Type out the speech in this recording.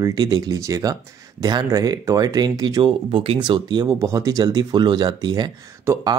देख लीजिएगा। ध्यान रहे, टॉय ट्रेन की जो बुकिंग्स होती है वो बहुत ही जल्दी फुल हो जाती है, तो आप।